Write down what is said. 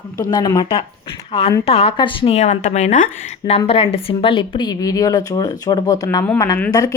ఉంటుందన్నమాట. అంత ఆకర్షణీయవంతమైన number and symbol ఇప్పుడు ఈ వీడియోలో చూడబోతున్నాము. మనందరికీ.